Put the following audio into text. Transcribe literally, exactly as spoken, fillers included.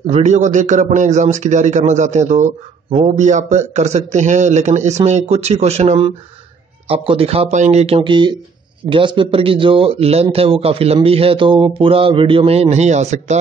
Video को देखकर अपने एग्जाम्स की तैयारी करना चाहते हैं तो वो भी आप कर सकते हैं, लेकिन इसमें कुछ ही क्वेश्चन हम आपको दिखा पाएंगे क्योंकि गैस पेपर की जो लेंथ है वो काफ़ी लंबी है, तो वो पूरा वीडियो में नहीं आ सकता।